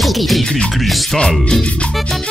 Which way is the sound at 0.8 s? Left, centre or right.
Centre.